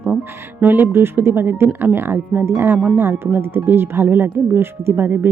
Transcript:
নইলে বৃহস্পতিবারের দিন আমি আলপনা দিই। আর আমার না আলপনা দিতে বেশ ভালো লাগে। বৃহস্পতিবারে।